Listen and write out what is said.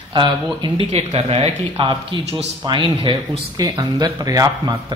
वो इंडिकेट कर रहा है कि आपकी जो स्पाइन है उसके अंदर पर्याप्त मात्रा।